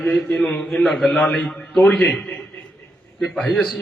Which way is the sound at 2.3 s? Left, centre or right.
Left.